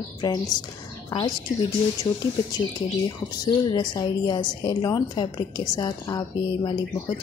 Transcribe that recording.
Friends, आज की video छोटी बच्चियों के लिए खूबसूरत ड्रेस आइडियाज़ है। लॉन फैब्रिक के साथ आप ये वाली बहुत।